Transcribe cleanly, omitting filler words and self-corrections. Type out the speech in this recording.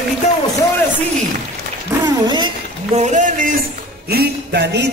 Invitamos ahora sí, Rubén Morales y Dani.